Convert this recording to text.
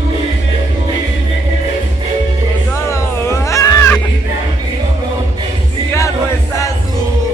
Con todo. ¡Ah! Si ya no estás tú.